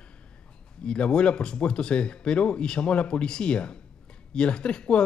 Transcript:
Y la abuela, por supuesto, se desesperó y llamó a la policía. Y a las 3 cuadras